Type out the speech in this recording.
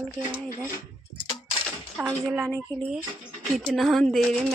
गया है इधर आग जलाने के लिए। कितना अंधेरे में।